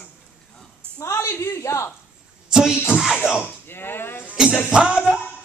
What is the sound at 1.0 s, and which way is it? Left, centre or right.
Speech, left.